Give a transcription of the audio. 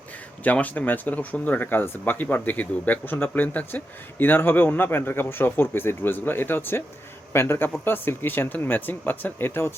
জামার সাথে ম্যাচ করে খুব সুন্দর একটা কাজ আছে। বাকি পার্ট দেখিয়ে দেবো। ব্যাক পোর্শনটা প্লেন থাকছে, ইনার হবে ওন্না, প্যান্টের কাপড় সহ 4 পিস এই ড্রেসগুলো। এটা হচ্ছে প্যান্টের কাপড়টা সিল্কি শ্যান্টেন ম্যাচিং পাচ্ছেন। এটা হচ্ছে।